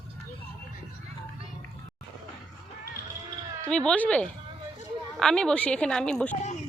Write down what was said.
তুমি বসবে? আমি বসি এখানে, আমি বসি।